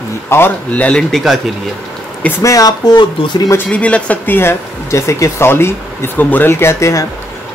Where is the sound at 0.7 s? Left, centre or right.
Left.